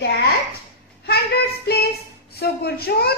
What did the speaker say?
At hundreds place. So Gurjot